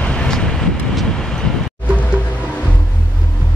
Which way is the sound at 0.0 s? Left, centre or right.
Centre.